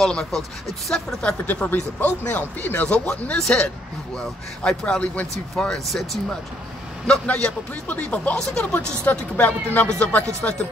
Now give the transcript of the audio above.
All of my folks, except for the fact for different reasons, both male and females are wanting this head. Well, I probably went too far and said too much. No, not yet, but please believe I've also got a bunch of stuff to combat with the numbers of records left in.